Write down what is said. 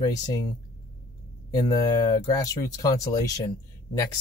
Racing in the Grassroots Consolation next